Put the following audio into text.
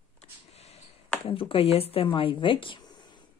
Pentru că este mai vechi.